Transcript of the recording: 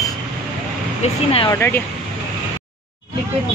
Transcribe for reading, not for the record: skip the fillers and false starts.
বেছি নাই, অৰ্ডাৰ দিয়া।